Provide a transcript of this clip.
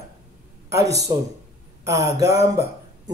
Alison agamba.